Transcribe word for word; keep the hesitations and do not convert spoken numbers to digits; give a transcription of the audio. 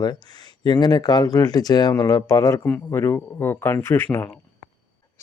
എങ്ങനെ കാൽക്കുലേറ്റ് ചെയ്യാമെന്നുള്ളത് പലർക്കും ഒരു കൺഫ്യൂഷനാണ്.